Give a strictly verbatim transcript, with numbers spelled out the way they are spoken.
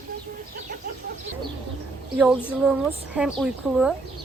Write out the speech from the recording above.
Yolculuğumuz hem uykulu.